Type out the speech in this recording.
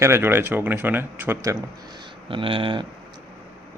ક્યારે જોડાય છે? 1976માં. અને